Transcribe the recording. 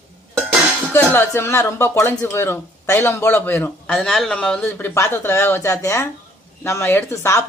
குக்கரில் வச்சோம்னா ரொம்ப குழஞ்சி போயிடும், தைலம் போல் போயிடும். அதனால நம்ம வந்து இப்படி பாத்திரத்தில் வேக வச்சாத்தேன் நம்ம எடுத்து.